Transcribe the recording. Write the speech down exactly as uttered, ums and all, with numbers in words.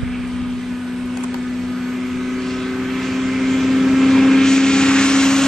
(no speech)